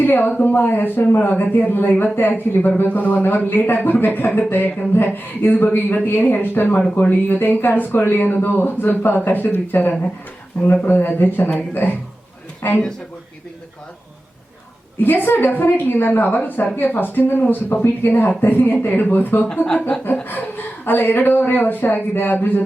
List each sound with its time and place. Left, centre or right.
0.0 s speech: left
2.6 s speech: left
14.9 s speech: left
20.8 s speech: left